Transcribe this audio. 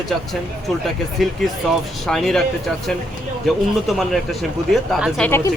চাচ্ছেন, চুলটাকে silky soft shiny রাখতে চাচ্ছেন, যে উন্নত মানের একটা শ্যাম্পু দিয়ে, তাদের জন্য আচ্ছা, এটা হচ্ছে।